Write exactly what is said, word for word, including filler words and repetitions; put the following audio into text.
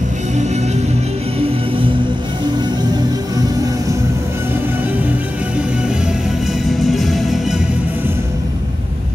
(no speech)